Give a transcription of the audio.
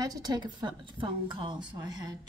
I had to take a phone call, so I had